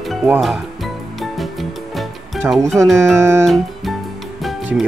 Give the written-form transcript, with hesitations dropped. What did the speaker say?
와. 자, 우선은 지금.